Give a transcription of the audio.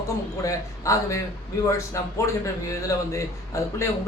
நோக்கமும் கூட. ஆகவே வியூவர்ஸ், நாம் போடுகின்ற இதில் வந்து அதுக்குள்ளே.